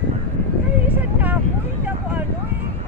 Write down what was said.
Naiisan na ako, hindi ako ano eh.